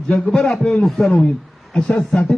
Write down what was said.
जगभर आपल्याला नुकसान होईल अशासाठी.